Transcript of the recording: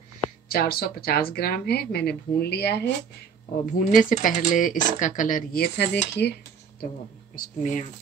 450 ग्राम है, मैंने भून लिया है। और भूनने से पहले इसका कलर ये था, देखिए। तो उसमें आप।